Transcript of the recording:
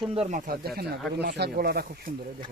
সুন্দর মাথা দেখেন না, গরুর মাথা গলাটা খুব সুন্দর, এই দেখেন।